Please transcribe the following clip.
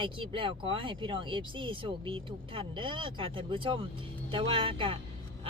คลิปแล้วขอให้พี่น้อง FC โชคดีทุกท่านเด้อค่ะท่านผู้ชม แต่ว่ากะ